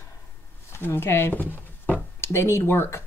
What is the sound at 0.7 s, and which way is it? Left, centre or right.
Speech, left.